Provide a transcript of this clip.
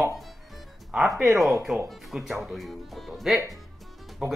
アペロを今日作っちゃおうということで、僕。